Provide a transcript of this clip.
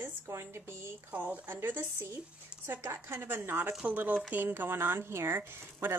Is going to be called Under the Sea. So I've got kind of a nautical little theme going on here. What I